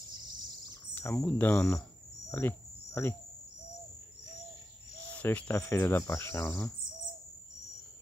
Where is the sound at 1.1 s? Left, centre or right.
Centre.